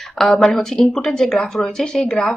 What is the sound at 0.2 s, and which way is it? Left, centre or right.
A woman's voice, centre.